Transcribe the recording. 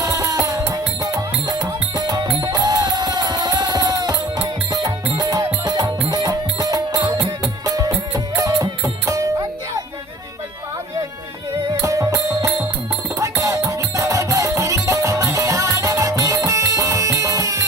சிரிப்பவர்கள் சிரிக்கட்டும், மலையாளவர் சிரிப்பு.